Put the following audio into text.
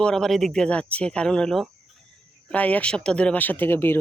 আবার এদিক দিয়ে যাচ্ছে, কারণ হলো প্রায় এক সপ্তাহ ধরে বাসা থেকে বের।